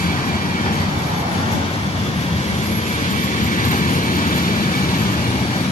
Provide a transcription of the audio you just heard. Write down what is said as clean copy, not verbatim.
(no speech)